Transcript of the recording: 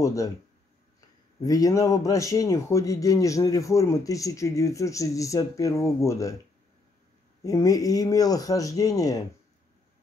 Года. Введена в обращение в ходе денежной реформы 1961 года и имела хождение.